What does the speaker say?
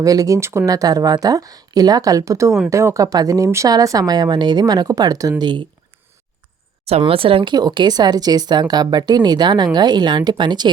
వెలిగించుకున్న తర్వాత ఇలా కలుపుతూ ఉంటే ఒక 10 నిమిషాల సమయం అనేది మనకు పడుతుంది. సంవత్సరంకి ఒకేసారి చేస్తాం కాబట్టి నిదానంగా ఇలాంటి పని.